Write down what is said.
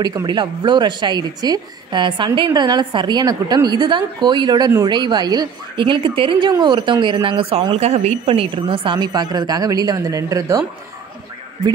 பிடிக்க முடியல, அவ்வளோ ரஷ் ஆயிடுச்சு. சண்டேன்றதுனால சரியான கூட்டம். இதுதான் கோயிலோட நுழைவாயில். எங்களுக்கு தெரிஞ்சவங்க ஒருத்தவங்க இருந்தாங்க. ஸோ அவங்களுக்காக வெயிட் பண்ணிட்டு இருந்தோம். சாமி பார்க்குறதுக்காக வெளியில் வந்து நின்றுருந்தோம்.